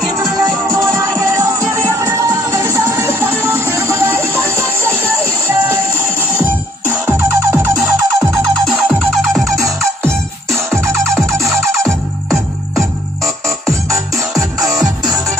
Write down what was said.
Into the light, going out, get lost, get me up in the night. Baby, tell me one more beautiful life. One touch and